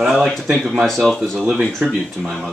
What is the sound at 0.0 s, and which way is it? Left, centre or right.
Speech, centre.